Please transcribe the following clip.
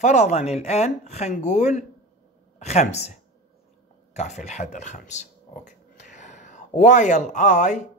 فرضا ال n خلينا نقول 5، كافي لحد ال5، okay. While i.